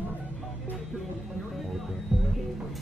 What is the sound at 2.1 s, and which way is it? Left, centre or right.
Music, centre.